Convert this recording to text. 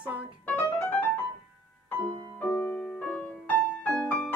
5.